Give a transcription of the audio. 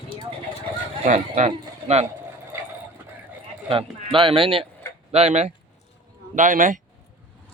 นั่นนั่นนั่น นั่นได้ไหมเนี่ย ได้ไหม ได้ไหม